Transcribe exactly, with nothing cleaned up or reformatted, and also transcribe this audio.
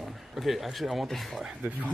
Okay, actually, I want the five. The